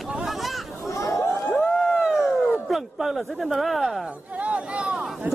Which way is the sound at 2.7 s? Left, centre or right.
Centre.